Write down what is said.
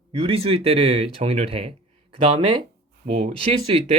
유리수일 때를 정의를 해. 그 다음에 뭐 실수일 때.